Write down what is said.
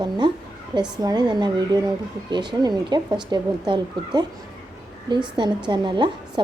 Press ಮಾಡಿ. ನನ್ನ video notification ನಿಮಗೆ ಫಸ್ಟೇ ಬಂದು ತಲುಪುತ್ತೆ. ಪ್ಲೀಸ್ ನನ್ನ ಚಾನಲ್ನ.